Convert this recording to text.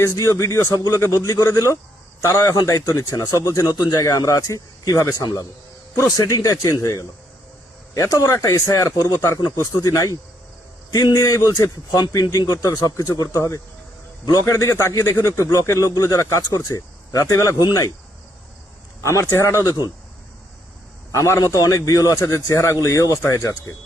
SDO, BDO সবগুলোকে বদলি করে দিল, তারাও এখন দায়িত্ব নিচ্ছে না। সব বলছে নতুন জায়গায় আমরা আছি, কিভাবে সামলাবো। পুরো সেটিংটা চেঞ্জ হয়ে গেল। এত বড় একটা এসআইআর পর্ব, তার কোনো প্রস্তুতি নাই। 3 দিনেই বলছে ফর্ম প্রিন্টিং করতে হবে, সবকিছু করতে হবে। ব্লকের দিকে তাকিয়ে দেখুন একটু, ব্লকের লোকগুলো যারা কাজ করছে রাতের বেলা ঘুম নাই। আমার চেহারাটাও দেখুন, আমার মতো অনেক বিএলও আছে যে চেহারাগুলো এই অবস্থা হয়েছে আজকে।